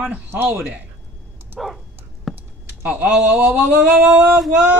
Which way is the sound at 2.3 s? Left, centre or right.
Right.